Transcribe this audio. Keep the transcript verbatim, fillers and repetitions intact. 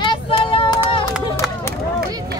¡Eso, Loba!